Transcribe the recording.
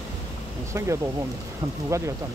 성게도 보면 한 두 가지가 참.